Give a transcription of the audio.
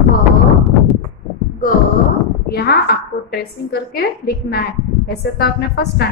ख, ग। यहाँ आपको ट्रेसिंग करके लिखना है। ऐसे तो आपने फर्स्ट।